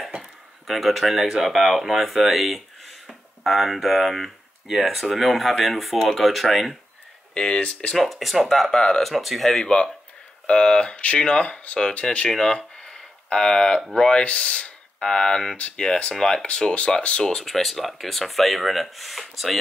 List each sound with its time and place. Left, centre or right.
0.2 s speech: centre
7.3 s speech: centre
7.9 s speech: centre
10.4 s speech: left
12.4 s a sound: centre
13.9 s speech: left
15.0 s speech: centre
17.2 s speech: centre